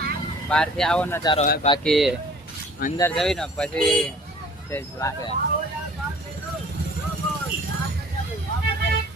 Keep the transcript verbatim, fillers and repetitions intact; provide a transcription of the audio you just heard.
બહારથી આવો નજારો હોય, બાકી અંદર જવી ને પછી તે જ લાગે.